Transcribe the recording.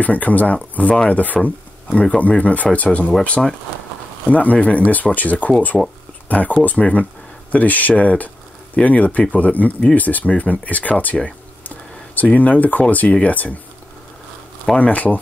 Movement comes out via the front, and we've got movement photos on the website. And that movement in this watch is a quartz movement that is shared. The only other people that use this movement is Cartier. So you know the quality you're getting. Bimetal,